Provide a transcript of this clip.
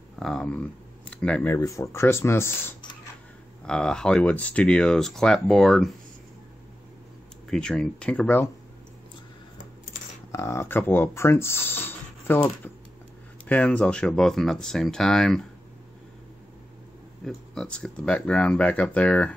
Nightmare Before Christmas, Hollywood Studios clapboard featuring Tinkerbell, a couple of Prince Philip pins. I'll show both of them at the same time. Yep, let's get the background back up there.